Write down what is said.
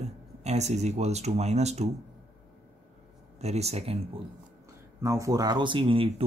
S is equals to minus 2, there is second pole. Now for ROC we need to